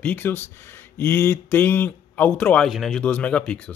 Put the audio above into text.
Megapixels e tem a ultrawide, né, de 12 megapixels.